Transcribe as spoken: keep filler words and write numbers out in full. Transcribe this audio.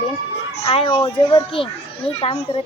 I was working. मी काम करत.